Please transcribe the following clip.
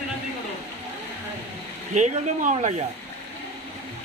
के गल्ला मामला लग्या?